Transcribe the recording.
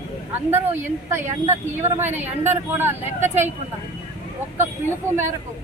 అందరూ ఇంత ఎండ, తీవ్రమైన ఎండను కూడా లెక్క చేయకుండా ఒక్క పిలుపు మేరకు.